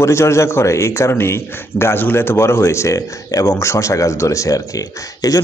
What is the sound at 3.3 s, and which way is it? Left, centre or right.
Speech, left.